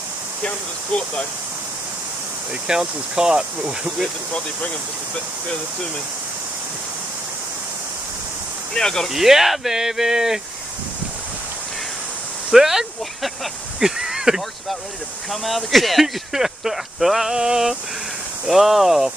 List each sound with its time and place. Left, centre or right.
0.4 s speech: left
2.6 s speech: centre
5.1 s speech: centre
8.7 s speech: centre
9.1 s speech: centre
12.4 s a sound: centre
15.2 s speech: centre